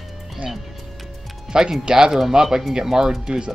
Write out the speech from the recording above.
Man. If I can gather him up, I can get Maru to do his